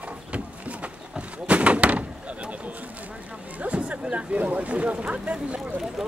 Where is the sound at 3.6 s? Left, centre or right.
Right.